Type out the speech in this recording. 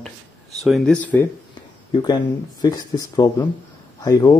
So in this way you can fix this problem. I hope.